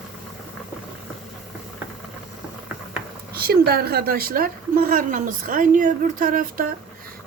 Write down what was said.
Şimdi arkadaşlar makarnamız kaynıyor öbür tarafta.